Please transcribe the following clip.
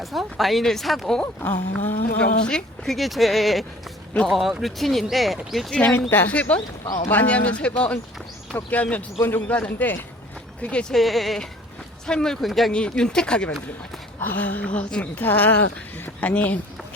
가서 와인을 사고 한 병씩. 그게 제 루틴인데 일주일에 한 재밌다. 두세 번? 많이 하면 세 번, 적게 하면 두 번 정도 하는데 그게 제 삶을 굉장히 윤택하게 만드는 것 같아요. 아, 좋다. 아니.